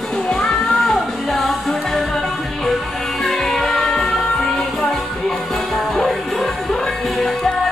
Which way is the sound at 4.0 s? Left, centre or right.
Centre.